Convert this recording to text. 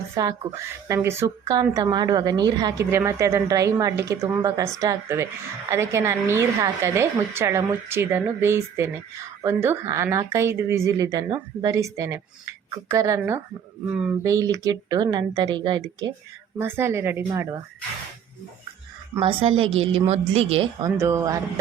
ಸಾಕು. ನಮಗೆ ಸುಕ್ಕ ಅಂತ ಮಾಡುವಾಗ ನೀರು ಹಾಕಿದರೆ ಮತ್ತೆ ಅದನ್ನು ಡ್ರೈ ಮಾಡಲಿಕ್ಕೆ ತುಂಬ ಕಷ್ಟ ಆಗ್ತದೆ. ಅದಕ್ಕೆ ನಾನು ನೀರು ಹಾಕದೆ ಮುಚ್ಚಳ ಮುಚ್ಚಿ ಇದನ್ನು ಬೇಯಿಸ್ತೇನೆ. ಒಂದು 4-5 ವಿಸಿಲ್ ಇದನ್ನು ಬರಿಸ್ತೇನೆ. ಕುಕ್ಕರನ್ನು ಬೇಯಲಿಕ್ಕಿಟ್ಟು ನಂತರ ಈಗ ಇದಕ್ಕೆ ಮಸಾಲೆ ರೆಡಿ ಮಾಡುವ. ಮಸಾಲೆಗೆ ಇಲ್ಲಿ ಮೊದಲಿಗೆ ಒಂದು ಅರ್ಧ.